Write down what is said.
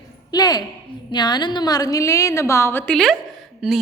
അല്ലേ? ഞാനൊന്നും അറിഞ്ഞില്ലേ എന്ന ഭാവത്തിൽ.